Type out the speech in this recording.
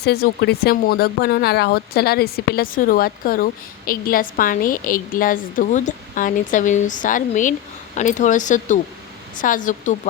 तसेच उकडीचे मोदक बनवणार आहोत. चला रेसिपीला सुरुवात करू. एक ग्लास पाणी, एक ग्लास दूध आणि चवीनुसार मीठ आणि थोडंसं तूप, साजूक तूप.